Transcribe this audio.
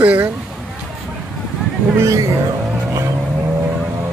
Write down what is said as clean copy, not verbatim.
খুবই।